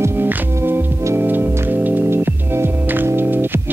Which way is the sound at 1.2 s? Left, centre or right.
Right.